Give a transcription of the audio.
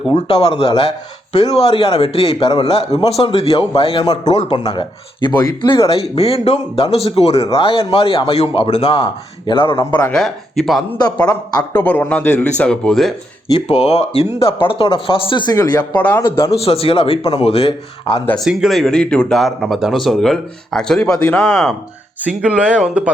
உல்டாவாக இருந்ததால் பெருவாரியான வெற்றியை பெறவில்லை. விமர்சன ரீதியாகவும் பயங்கரமாக ட்ரோல் பண்ணாங்க. இப்போ இட்லி கடை மீண்டும் தனுஷுக்கு ஒரு ராயன் மாதிரி அமையும் அப்படின்னு தான் எல்லாரும் நம்புகிறாங்க. இப்போ அந்த படம் அக்டோபர் 1ஆம் தேதி ரிலீஸ் ஆக போகுது. இப்போது இந்த படத்தோட ஃபர்ஸ்ட் சிங்கிள் எப்படான்னு தனுஷ் ரசிகர்களாக வெயிட் பண்ணும்போது அந்த சிங்கிளை வெளியிட்டு விட்டார் நம்ம தனுஷ் அவர்கள். ஆக்சுவலி பார்த்தீங்கன்னா சிங்கிளே வந்து.